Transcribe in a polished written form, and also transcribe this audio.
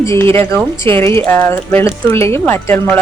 ജീരകവും ചെറിയ വെളുത്തുള്ളിയും വറ്റൽമുളകും.